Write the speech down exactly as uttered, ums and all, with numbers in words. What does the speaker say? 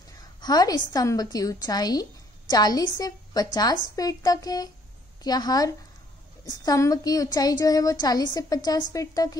हर स्तंभ की ऊंचाई चालीस से पचास फीट तक है। क्या हर स्तंभ की ऊंचाई जो है वो चालीस से पचास फीट तक है?